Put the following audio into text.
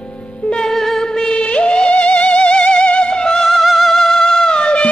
នៅពី